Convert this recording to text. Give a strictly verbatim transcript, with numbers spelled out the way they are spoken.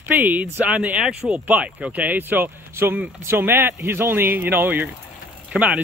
Speeds on the actual bike, okay? So, so, so Matt, he's only, you know, you're, come on.